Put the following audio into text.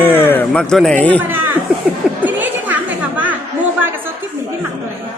อ มักตัวไหน ธรรมดาทีนี้จะถามหน่อยค่ะว่าโมบายกับซอฟคลิปหนึ่งพี่หมักตัวไหน?